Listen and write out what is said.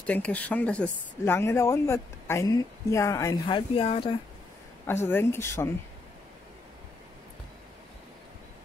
Ich denke schon, dass es lange dauern wird. Ein Jahr, eineinhalb Jahre. Also denke ich schon.